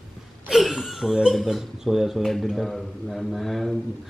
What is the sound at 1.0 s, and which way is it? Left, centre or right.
Music, centre.